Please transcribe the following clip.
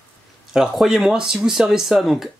Alors croyez-moi, si vous servez ça donc